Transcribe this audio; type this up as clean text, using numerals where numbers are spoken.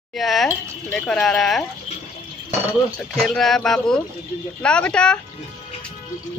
है लेकर आ रहा है, तो खेल रहा है बाबू। लाओ बेटा।